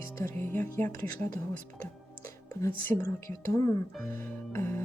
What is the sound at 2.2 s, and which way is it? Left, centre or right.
Music, left.